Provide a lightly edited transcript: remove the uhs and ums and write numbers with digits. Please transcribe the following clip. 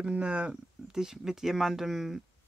Ebene dich mit jemandem